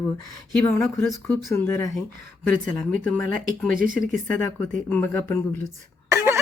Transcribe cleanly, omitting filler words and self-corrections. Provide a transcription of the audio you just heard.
ही भावना खरंच खूप सुंदर आहे. बरं चला, मी तुम्हाला एक मजेशीर किस्सा दाखवते, मग आपण बोलूच.